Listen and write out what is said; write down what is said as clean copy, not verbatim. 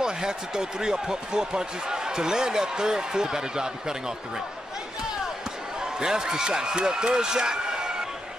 Has to throw 3 or 4 punches to land that third, fourth. A better job of cutting off the ring. That's the shot. See that third shot?